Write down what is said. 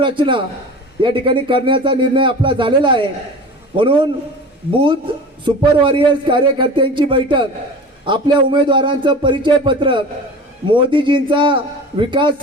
रचना या ठिकाणी करण्याचा निर्णय आपला झालेला आहे. म्हणून booth super warriors कार्यकर्त्यांची बैठक, आपल्या उमेदवारांचं परिचय पत्रक, मोदीजींचा विकास.